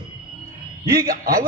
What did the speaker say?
ಈಗ.